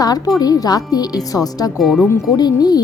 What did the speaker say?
তারপরে রাতে এই সসটা গরম করে নিয়ে।